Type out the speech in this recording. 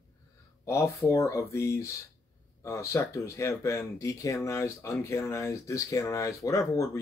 All four of these sectors have been decanonized, uncanonized, discanonized, whatever word we